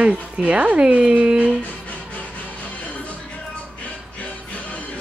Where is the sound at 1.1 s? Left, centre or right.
Right.